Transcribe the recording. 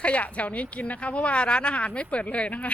ขยะแถวนี้กินนะคะ เพราะว่าร้านอาหารไม่เปิดเลยนะคะ